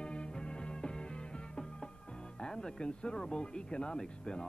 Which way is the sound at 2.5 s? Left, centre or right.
Centre.